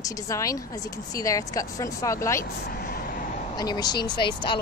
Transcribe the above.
Design. As you can see there, it's got front fog lights and your machine faced alloy.